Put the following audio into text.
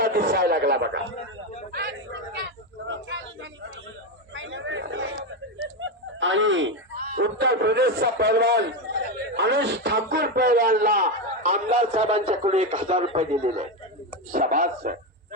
दिसायला लागला बघा. आणि उत्तर प्रदेशचा पैलवान अनुज ठाकूर पैलवानला आमदार साहेबांच्याकडून 1000 रुपये दिलेले. शबास.